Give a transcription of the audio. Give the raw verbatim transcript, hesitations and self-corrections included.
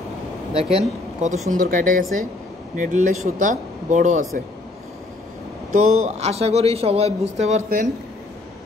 দেখেন কত সুন্দর কেটে গেছে, নিডলের সুতা বড় আছে। তো আশা করি সবাই বুঝতে পারছেন।